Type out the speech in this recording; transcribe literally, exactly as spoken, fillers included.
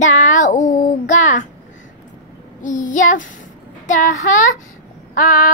डाऊगा. यिप्तह.